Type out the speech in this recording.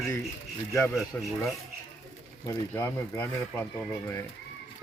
విద్యాభ్యాసం కూడా మరి గ్రామీణ ప్రాంతంలోనే.